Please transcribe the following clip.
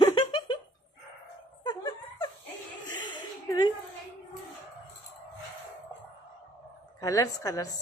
Colours colours.